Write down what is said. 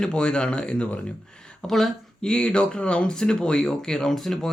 പോയതാണ് എന്ന് പറഞ്ഞു. അപ്പോൾ ഈ ഡോക്ടർ റൗണ്ട്സിന് പോയി, ഓക്കെ, റൗണ്ട്സിന് പോയ.